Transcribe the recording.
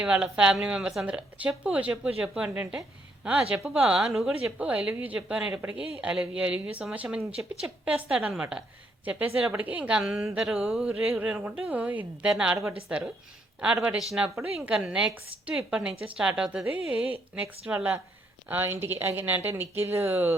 వాళ్ళ family members అందరూ చెప్పు చెప్పు చెప్పు అంటే, చెప్పు బావా నువ్వు కూడా చెప్పు, I love you చెప్పు అనేటప్పటికి I love you, I love you so much అని చెప్పి చెప్పేస్తాడనమాట. చెప్పేసేటప్పటికి ఇంకా అందరూ హుర్రే హుర్రే అనుకుంటూ ఇద్దరిని ఆటపట్టిస్తారు. ఆటపట్టించినప్పుడు ఇంకా నెక్స్ట్ ఇప్పటి నుంచి స్టార్ట్ అవుతుంది. నెక్స్ట్ వాళ్ళ ఇంటికి అంటే నిఖిల్.